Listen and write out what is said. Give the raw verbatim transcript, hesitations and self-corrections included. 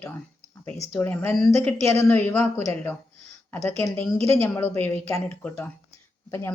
കേട്ടോ. അപ്പോൾ ഈ സ്റ്റൂൾ നമ്മളെന്ത് കിട്ടിയാലും ഒന്നും ഒഴിവാക്കൂലല്ലോ, അതൊക്കെ എന്തെങ്കിലും നമ്മൾ ഉപയോഗിക്കാൻ എടുക്കും കേട്ടോ. അപ്പം.